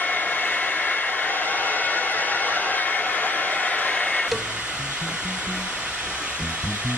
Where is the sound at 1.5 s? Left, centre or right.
Left.